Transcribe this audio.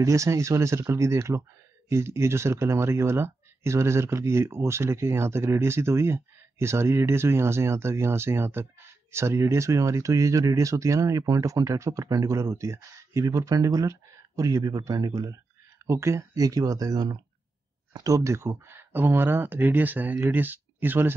Radius है इस वाले सर्कल की देख लो, ये जो सर्कल है हमारा ये वाला, इस वाले सर्कल की ये ओ से लेके यहाँ तक रेडियस ही तो हुई है, ये सारी रेडियस हुई यहाँ से यहाँ तक, यहाँ से यहाँ तक सारी रेडियस हुई हमारी। तो ये जो रेडियस होती है ना, ये point of contact पर परपेंडिकुलर होती है, ये भी परपेंडिकुलर और ये भी परपेंडिकुलर। ओके, एक ही बात है दोनों। तो अब देखो, अब हमारा रेडियस है, रेडियस इस वाले।